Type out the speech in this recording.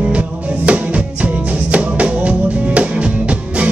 The only thing it takes is to hold you.